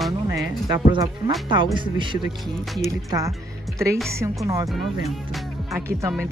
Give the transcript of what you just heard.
Ano, né? Dá pra usar pro Natal esse vestido aqui e ele tá R$ 359,90. Aqui também.